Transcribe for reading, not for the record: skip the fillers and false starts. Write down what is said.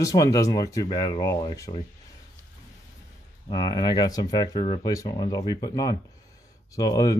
This one doesn't look too bad at all, actually. And I got some factory replacement ones I'll be putting on. So other than